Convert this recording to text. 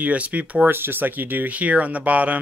USB ports just like you do here on the bottom.